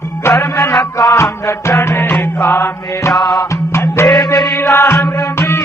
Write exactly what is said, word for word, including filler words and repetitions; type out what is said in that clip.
घर में न काम डटने का मेरा, ले मेरी राम रमी।